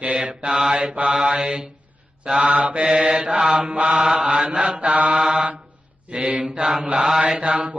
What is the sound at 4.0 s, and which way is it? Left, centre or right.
Mantra, right.